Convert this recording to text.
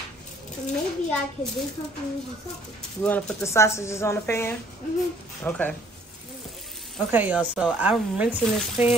So maybe I could do something with the sausage. You want to put the sausages on the pan? Mm-hmm. Okay. Okay, y'all, so I'm rinsing this pan.